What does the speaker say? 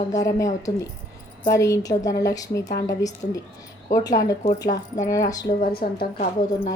బంగారమే అవుతుంది. వారి ఇంట్లో ధనలక్ష్మి తాండవిస్తుంది. కోట్లాను కోట్ల ధనరాశులు వారి సొంతం కాబోతున్నాయి.